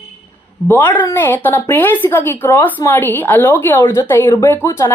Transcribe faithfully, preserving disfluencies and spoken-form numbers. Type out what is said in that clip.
ಬಾರ್ಡರ್ನೇ ತನ್ನ ಪ್ರೇಯಸಿಗಾಗಿ ಕ್ರಾಸ್ ಮಾಡಿ ಅಲ್ಲೋಗಿ ಅವಳ ಜೊತೆ ಇರಬೇಕು, ಚೆನ್ನಾಗಿ.